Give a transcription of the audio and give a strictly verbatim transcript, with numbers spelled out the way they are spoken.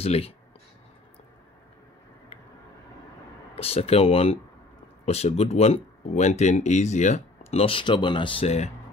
Second one was a good one, went in easier, not stubborn as uh,